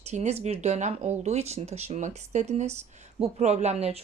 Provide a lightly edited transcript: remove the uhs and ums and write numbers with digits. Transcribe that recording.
Bir dönem olduğu için taşınmak istediniz. Bu problemleri